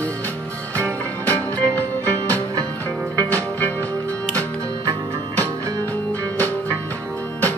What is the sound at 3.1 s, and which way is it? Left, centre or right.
Music, left.